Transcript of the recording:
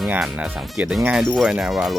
งานนะสังเกตได้ง่ายด้วยนะว่า